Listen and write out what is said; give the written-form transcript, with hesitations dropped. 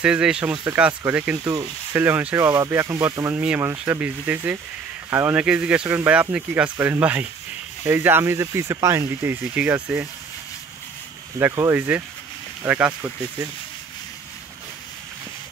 যে এই সমস্ত কাজ করে, কিন্তু ছেলে মানুষের অভাবে এখন বর্তমান মেয়ে মানুষরা বীজ দিতেছে। আর অনেকেই জিজ্ঞাসা করেন ভাই আপনি কি কাজ করেন? ভাই এই যে আমি যে পিছে পানি দিতেছি, ঠিক আছে, দেখো এই যে ওরা কাজ করতেছে।